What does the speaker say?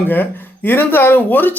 இருந்தாலும் ஒரு